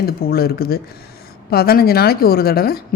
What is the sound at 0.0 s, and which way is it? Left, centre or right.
A woman's voice, left.